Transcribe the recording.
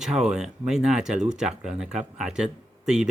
ช่าเนี่ยไม่น่าจะรู้จักแล้วนะครับ อาจจะตี